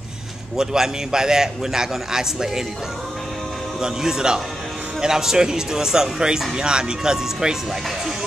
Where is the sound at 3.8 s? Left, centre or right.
Centre.